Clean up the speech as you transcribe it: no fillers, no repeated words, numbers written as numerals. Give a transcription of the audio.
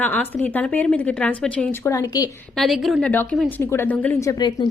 ఆస్తిని తన పేరు మీదకి ట్రాన్స్ఫర్ చేయించుకోవడానికి నా దగ్గర ఉన్న డాక్యుమెంట్స్ని కూడా దొంగిలించే ప్రయత్నం.